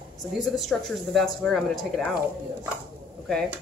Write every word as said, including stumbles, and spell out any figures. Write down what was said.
So these are the structures of the vascular. I'm gonna take it out. Okay.